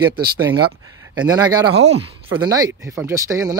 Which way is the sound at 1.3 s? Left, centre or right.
Centre.